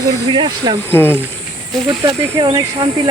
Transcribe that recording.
ঘুরে আসলাম, পুকুরটা দেখে অনেক শান্তি।